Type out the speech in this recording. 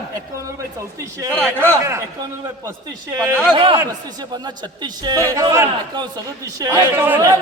51 रुपये, 3400, 51 रुपये, 3500, 3500, 50, 3600, 51, 3700.